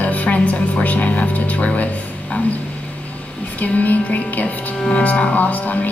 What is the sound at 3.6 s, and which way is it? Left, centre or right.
A woman's voice, left.